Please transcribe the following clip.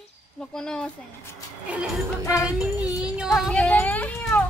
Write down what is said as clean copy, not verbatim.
Lo conocen. Él es el papá de mi niño. También el mío.